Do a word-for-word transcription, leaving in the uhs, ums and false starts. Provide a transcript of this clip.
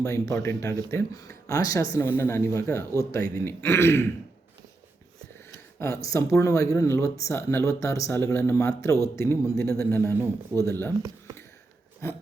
Important ಆಗುತ್ತೆ. ಆ ಶಾಸನವನ್ನು ನಾನಿವಾಗ ಓದ್ತಾ ಇದ್ದೀನಿ. ಸಂಪೂರ್ಣವಾಗಿರೋ ನಲವತ್ತು ಸಾ ನಲವತ್ತಾರು ಸಾಲುಗಳನ್ನು ಮಾತ್ರ ಓದ್ತೀನಿ, ಮುಂದಿನದನ್ನು ನಾನು ಓದಲ್ಲ.